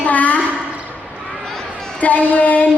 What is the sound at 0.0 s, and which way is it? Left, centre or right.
Speech, left.